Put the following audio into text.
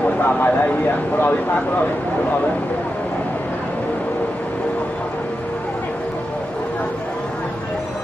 ตามไปแล้วไอ้เหี้ยคนเราเลยมาคนเราเลยคนเราเลย